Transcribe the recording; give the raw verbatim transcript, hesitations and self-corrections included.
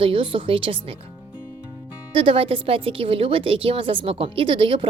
Додаю сухий часник. Додавайте спеції, які ви любите, які вам за смаком. І додаю.